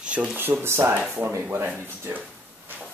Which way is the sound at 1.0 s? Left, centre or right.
Right.